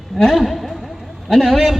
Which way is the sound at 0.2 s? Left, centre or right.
Centre.